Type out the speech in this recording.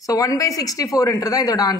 So 1/64 தான் இதோட answer.